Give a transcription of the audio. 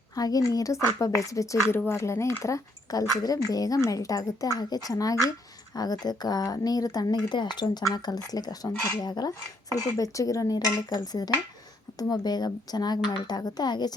ಹಾಗೆ ನೀರು ಸ್ವಲ್ಪ ಬೆಚ್ಚ ಬೆಚ್ಚಗಿರುವಾಗಲೇ ಈ ಥರ ಕಲಸಿದ್ರೆ ಬೇಗ ಮೆಲ್ಟ್ ಆಗುತ್ತೆ, ಹಾಗೆ ಚೆನ್ನಾಗಿ ಆಗುತ್ತೆ. ನೀರು ತಣ್ಣಗಿದ್ರೆ ಅಷ್ಟೊಂದು ಚೆನ್ನಾಗಿ ಕಲಸ್ಲಿಕ್ಕೆ ಅಷ್ಟೊಂದು ಸರಿ ಆಗೋಲ್ಲ. ಸ್ವಲ್ಪ ಬೆಚ್ಚಗಿರೋ ನೀರಲ್ಲಿ ಕಲಸಿದ್ರೆ ತುಂಬ ಬೇಗ ಚೆನ್ನಾಗಿ ಮೆಲ್ಟ್ ಆಗುತ್ತೆ, ಹಾಗೆ.